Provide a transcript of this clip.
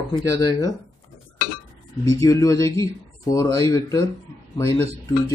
में क्या आ जाएगा, बी की वैल्यू आ जाएगी 4i vector minus 2j।